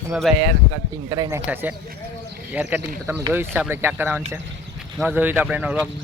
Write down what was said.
અમે ભાઈ hair cutting કરાવી નાખ્યા છે. હેર કટિંગ તો તમે જોયું જ છે આપણે ક્યાં કરાવવાનું છે. ન જોયું તો આપણે એનો વ્લોગ.